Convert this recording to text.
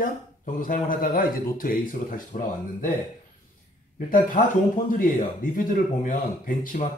정도 사용을 하다가 이제 노트 8으로 다시 돌아왔는데 일단 다 좋은 폰들이에요. 리뷰들을 보면 벤치마크.